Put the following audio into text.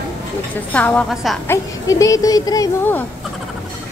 Magsasawa ka sa... Ay, hindi ito i-try mo.